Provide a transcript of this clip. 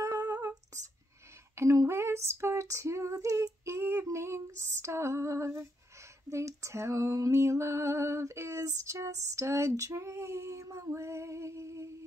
And whisper to the evening star. They tell me love is just a dream away.